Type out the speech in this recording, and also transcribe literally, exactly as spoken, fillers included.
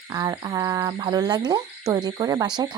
আর ভালো লাগলে তৈরি করে বাসায়।